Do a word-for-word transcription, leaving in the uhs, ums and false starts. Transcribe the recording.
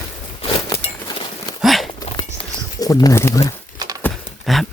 เฮ้ย โคตรเหนื่อยเลยเพื่อน แป๊บ